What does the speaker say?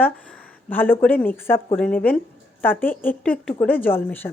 ভালো করে mix up করে নেবেন, তাতে একটু একটু করে জল মেশাবেন।